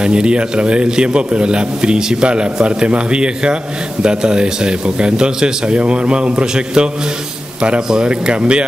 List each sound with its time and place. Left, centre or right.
0.0 s a man's voice: centre